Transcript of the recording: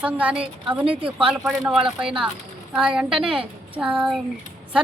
కానీ అవినీతి పాల్పడిన వాళ్ళపైన వెంటనే.